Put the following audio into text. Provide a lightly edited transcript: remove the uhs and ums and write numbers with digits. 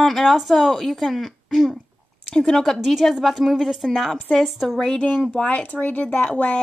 And also you can look up details about the movie, the synopsis, the rating, why it's rated that way.